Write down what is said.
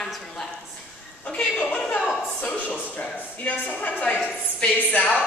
To relax. Okay, but what about social stress? You know, sometimes I space out.